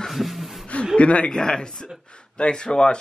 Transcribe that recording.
Good night, guys. Thanks for watching.